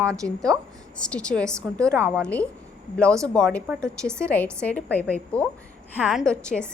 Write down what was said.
మార్జిన్తో stitch వేసుకుంటూ రావాలి. Blouse body part వచ్చేసి రైట్ సైడ్ పై వైపు, హ్యాండ్ వచ్చేసి.